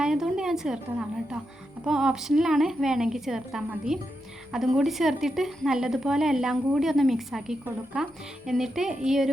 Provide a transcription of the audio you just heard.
ആയതുകൊണ്ട് ഞാൻ ചേർത്തതാണ് കേട്ടോ. അപ്പോൾ ഓപ്ഷണലാണ്, വേണമെങ്കിൽ ചേർത്താൽ മതി. അതും കൂടി ചേർത്തിട്ട് നല്ലതുപോലെ എല്ലാം കൂടി ഒന്ന് മിക്സാക്കി കൊടുക്കാം. എന്നിട്ട് ഈ ഒരു